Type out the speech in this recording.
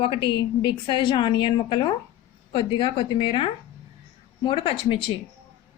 1 big size onion ముక్కలు, కొద్దిగా కొత్తిమీర, 3 పచ్చిమిర్చి.